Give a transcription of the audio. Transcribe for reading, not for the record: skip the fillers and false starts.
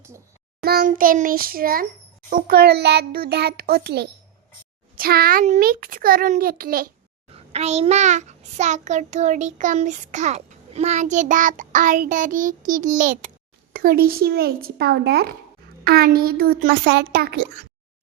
मग ते मिश्रण उकळल्या दुधात ओतले. छान मिक्स करून घेतले. आईमा, साखर थोडी कमीच घाल, माझे दात ऑलरेडी किडलेत. थोडीशी वेलची पावडर आणि दूध मसाला टाकला.